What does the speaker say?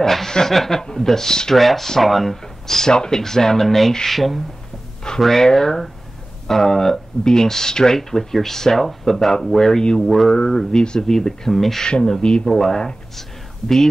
The stress on self-examination, prayer, being straight with yourself about where you were vis-a-vis the commission of evil acts. These